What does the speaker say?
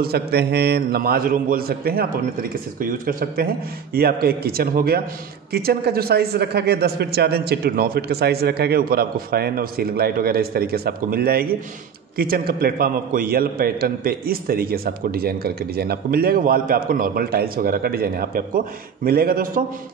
सकते हैं, नमाज रूम बोल सकते हैं, आप अपने तरीके से इसको यूज कर सकते हैं। ये आपका एक किचन हो गया। किचन का जो साइज़ रखा गया 10 feet 4 inch into 9 feet का साइज़ रखा गया। ऊपर आपको फैन और सीलिंग लाइट वगैरह इस तरीके से आपको मिल जाएगी। किचन का प्लेटफॉर्म आपको यल पैटर्न पे इस तरीके से आपको डिजाइन करके डिजाइन आपको मिल जाएगा। वॉल पे आपको नॉर्मल टाइल्स वगैरह का डिजाइन यहाँ पे आपको मिलेगा दोस्तों।